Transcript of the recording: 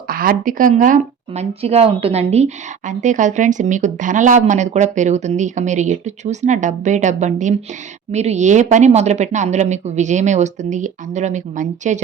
ఆర్థికంగా మంచిగా ఉంటుందండి. అంతేకాదు ఫ్రెండ్స్, మీకు ధనలాభం అనేది కూడా పెరుగుతుంది. ఇక మీరు ఎటు చూసినా డబ్బే డబ్బండి. మీరు ఏ పని మొదలుపెట్టినా అందులో మీకు విజయమే వస్తుంది. అందులో మీకు మంచే.